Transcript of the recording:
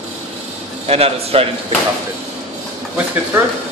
And add it straight into the custard. Whisk it through.